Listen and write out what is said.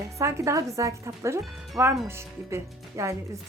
Sanki daha güzel kitapları varmış gibi. Yani.